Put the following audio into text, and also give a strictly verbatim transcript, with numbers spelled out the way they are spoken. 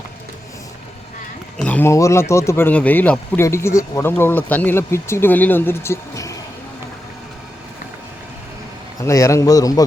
நம்ம ஊரெலாம் தோற்று போயிடுங்க. வெயில் அப்படி அடிக்குது. உடம்புல உள்ள தண்ணியெல்லாம் பிச்சுக்கிட்டு வெளியில் வந்துடுச்சு. நல்லா இறங்கும்போது ரொம்ப.